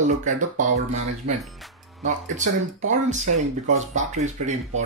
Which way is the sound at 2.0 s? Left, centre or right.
Centre.